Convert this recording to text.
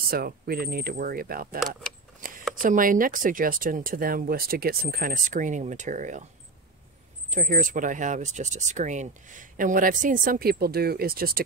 So we didn't need to worry about that. So my next suggestion to them was to get some kind of screening material. So here's what I have is just a screen. And what I've seen some people do is just to